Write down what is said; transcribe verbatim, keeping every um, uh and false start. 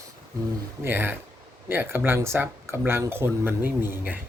อืมเนี่ยฮะเนี่ยกำลังทรัพย์กำลังคนมันไม่มีไง